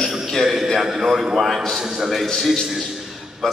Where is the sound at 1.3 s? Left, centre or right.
Centre.